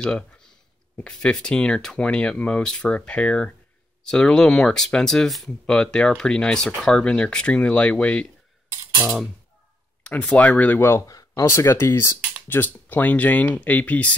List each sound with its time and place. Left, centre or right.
0.0 s speech: centre
10.0 s speech: centre
10.8 s speech: left; by 14.1 s centre